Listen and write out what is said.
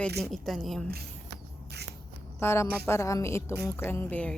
Pwedeng itanim para maparami itong cranberry.